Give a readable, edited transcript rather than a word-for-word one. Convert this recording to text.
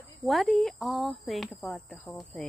What do you all think about the whole thing?